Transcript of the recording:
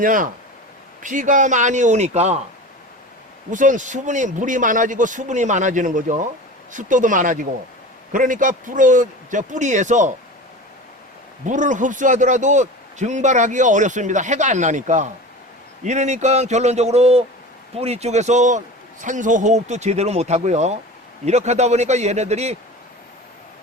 비가 많이 오니까 우선 물이 많아지고 수분이 많아지는 거죠. 습도도 많아지고. 그러니까 뿌리에서 물을 흡수하더라도 증발하기가 어렵습니다. 해가 안 나니까. 이러니까 결론적으로 뿌리 쪽에서 산소 호흡도 제대로 못하고요. 이렇게 하다 보니까 얘네들이